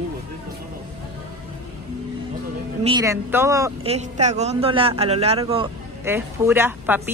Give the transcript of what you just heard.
Miren, toda esta góndola a lo largo es puras papitas.